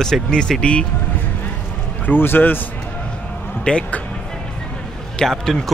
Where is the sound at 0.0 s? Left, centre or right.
Centre.